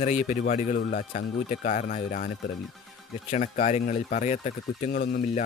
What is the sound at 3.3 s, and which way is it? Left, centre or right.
Speech, left.